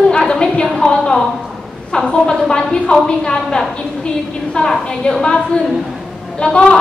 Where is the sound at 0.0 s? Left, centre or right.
Centre.